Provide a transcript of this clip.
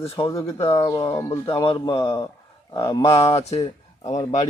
সহযোগিতা বলতে আমার মা আছে, আমার বাড়ি।